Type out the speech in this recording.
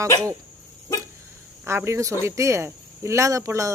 வாங்கோ அப்படின்னு சொல்லிட்டு இல்லாத.